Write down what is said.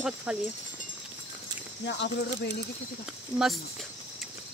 बहुत खा लिए। यहाँ अखरोट का पेड़ नहीं किसी का। मस्त।